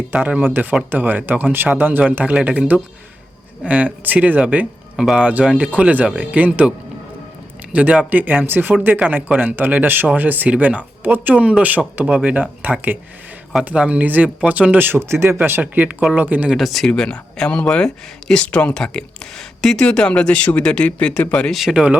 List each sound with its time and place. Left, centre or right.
0.1 s speech: right
4.9 s speech: centre
5.2 s a man's voice: right
15.6 s speech: right
16.6 s speech: centre
16.9 s speech: centre
21.5 s speech: centre